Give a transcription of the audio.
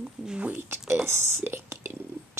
Wait a second.